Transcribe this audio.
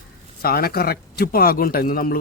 സാധനം കറക്റ്റ് പാകുണ്ട്. ഇന്ന് നമ്മൾ.